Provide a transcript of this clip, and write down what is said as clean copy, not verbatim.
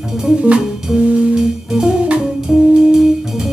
(no speech)